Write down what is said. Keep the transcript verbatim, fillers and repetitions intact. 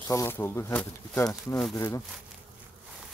Musallat oldu. Evet, bir tanesini öldürelim.